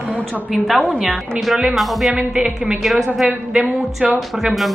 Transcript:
muchos pinta uñas. Mi problema obviamente es que me quiero deshacer de muchos. Por ejemplo,